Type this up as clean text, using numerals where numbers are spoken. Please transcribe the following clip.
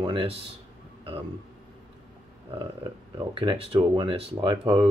1S, or connects to a 1S LiPo.